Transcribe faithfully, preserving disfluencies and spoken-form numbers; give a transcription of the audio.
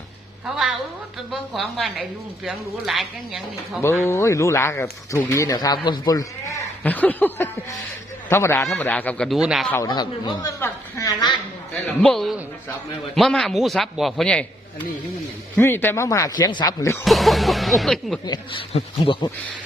เขาว่าโอ้ไปเบิ่งของบ้านไอ้ลุงเปียงรู้หลายจังหยังนี่เขา เบ้ยรู้หลากับถูกดีนะครับบ่บ่ธรรมดาธรรมดาครับก็ดูหน้าเขานะครับ หรือว่ามันแบบห้าล้าน เบ้ย สับไหมว่า มาม่าหมูสับบ่พ่อใหญ่ อันนี้ที่มันหยัง มีแต่มาม่าเขียงสับเลยโอ้ยบ่เนี่ยบ่